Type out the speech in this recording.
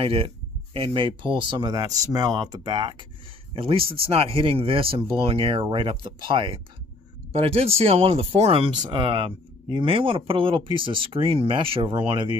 It and may pull some of that smell out the back. At least it's not hitting this and blowing air right up the pipe. But I did see on one of the forums, you may want to put a little piece of screen mesh over one of these.